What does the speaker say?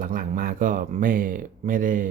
หลังๆมาก็ไม่ได้